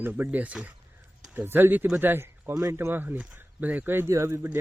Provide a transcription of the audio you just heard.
એનો બર્થડે છે. તો જલ્દીથી બધાય કોમેન્ટમાં અને બધાય કહી દો હેપી બર્થડે.